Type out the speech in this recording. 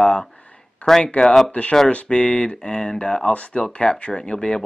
crank up the shutter speed, and I'll still capture it, and you'll be able